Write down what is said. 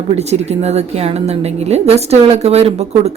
പിടിച്ചിരിക്കുന്നതൊക്കെയാണെന്നുണ്ടെങ്കിൽ ഗസ്റ്റുകളൊക്കെ വരുമ്പോൾ കൊടുക്കാൻ.